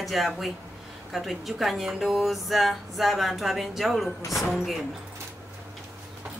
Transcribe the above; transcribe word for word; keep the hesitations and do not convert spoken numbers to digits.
Gyabwe. Katwejjukanye endowooza z'abantu ab'enjawulo ku nsonga eno.